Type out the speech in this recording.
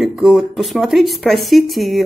Вот, посмотрите, спросите.